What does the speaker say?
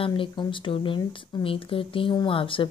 अस्सलाम स्टूडेंट्स, उम्मीद करती हूँ आप सब।